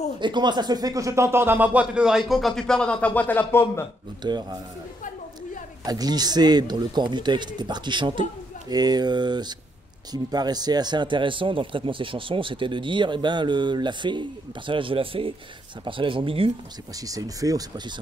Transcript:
Et comment ça se fait que je t'entends dans ma boîte de haricots quand tu parles dans ta boîte à la pomme? L'auteur a glissé dans le corps du texte, était parti chanter. Et ce qui me paraissait assez intéressant dans le traitement de ces chansons, c'était de dire, eh ben, la fée, le personnage de la fée, c'est un personnage ambigu. On ne sait pas si c'est une fée, on ne sait pas si c'est